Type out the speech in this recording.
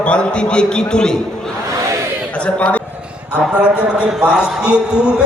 বালতি দিয়ে কি তুলি? আচ্ছা, পানি। আপনারা কি আমাকে বাঁশ দিয়ে তুলবেন?